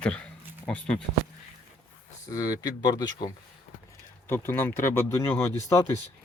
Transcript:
Ось тут під бардачком. Тобто нам треба до нього дістатись.